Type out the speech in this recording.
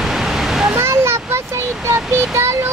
Maman, la poste.